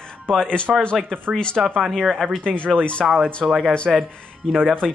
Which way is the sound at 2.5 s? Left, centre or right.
Left.